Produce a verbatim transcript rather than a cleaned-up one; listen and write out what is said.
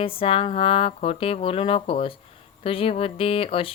सांग हं, खोटे बोलू नकोस. तुझी बुद्धी अशी.